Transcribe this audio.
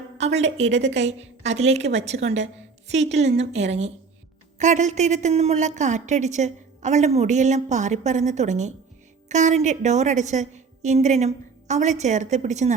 അവളുടെ ഇടത് കൈ അതിലേക്ക് വച്ചുകൊണ്ട് സീറ്റിൽ നിന്നും ഇറങ്ങി. കടൽ തീരത്തു നിന്നുമുള്ള കാറ്റടിച്ച് അവളുടെ മുടിയെല്ലാം പാറിപ്പറന്ന് തുടങ്ങി. കാറിന്റെ ഡോറടച്ച് ഇന്ദ്രനും അവളെ ചേർത്ത് പിടിച്ച്.